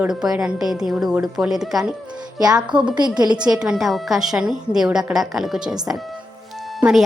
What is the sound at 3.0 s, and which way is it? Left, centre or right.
Speech, centre.